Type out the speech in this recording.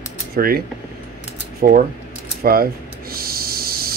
3, 4, 5,